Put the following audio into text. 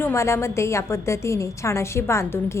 रुमालामध्ये या पद्धतीने छान अशी बांधून घे.